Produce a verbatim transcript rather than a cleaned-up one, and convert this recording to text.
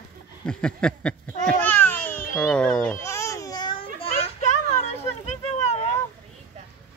Oh. Vem cá, Maura Júnior, vem ver o Arão.